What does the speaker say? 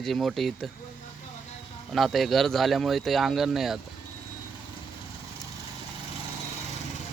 जी मोठी इथं, पण आता हे घर झाल्यामुळे इथे अंगण नाही आता.